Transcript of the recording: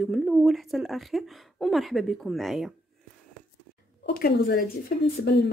من الأول حتى الأخير، ومرحبا بكم معايا. OK الغزالات، فبالنسبه.